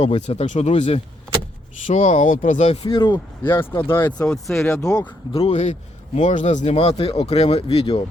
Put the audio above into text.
Робиться. Так що, друзі, що, а от про Зафіру, як складається оцей рядок, другий, можна знімати окреме відео.